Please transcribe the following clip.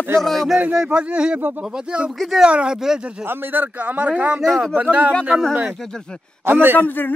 नहीं नहीं, बात नहीं है बाबा। तुम किधर आ रहा है इधर से? हम इधर हमारा काम था, बंदा हमने ढूंढना है। इधर से। हमने काम।